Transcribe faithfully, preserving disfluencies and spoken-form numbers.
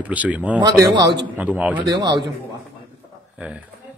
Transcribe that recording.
Pro seu irmão? Mandei um áudio. Mandou um áudio. Mandei um áudio. É.